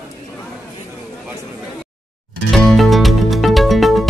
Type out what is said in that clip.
(no speech)